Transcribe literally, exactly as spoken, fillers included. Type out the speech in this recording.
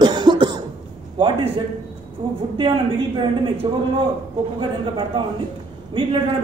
What is it? Food ఏమైనా మిగిలిపోయి ఉంటే మీకు చివరిలో కుక్కగా దీంట్లో పెడతామండి, మీ ప్లేట్లోనే.